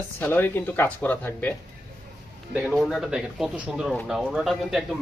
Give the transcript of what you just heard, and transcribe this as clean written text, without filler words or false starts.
স্যালোয়ারে কিন্তু কাজ করা থাকবে। দেখেন ওড়নাটা দেখেন কত সুন্দর ওড়না, ওড়নাটা কিন্তু একদম।